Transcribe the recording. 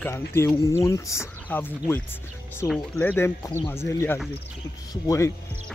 They won't have wait. So let them come as early as they could when.